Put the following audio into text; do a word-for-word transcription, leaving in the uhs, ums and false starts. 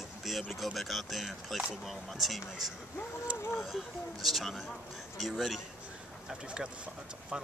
Be able to go back out there and play football with my teammates. And, uh, just trying to get ready. After you've got the final.